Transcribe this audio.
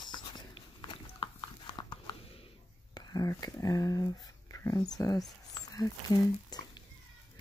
Back of Princess second.